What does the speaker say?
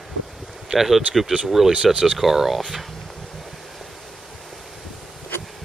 That hood scoop just really sets this car off.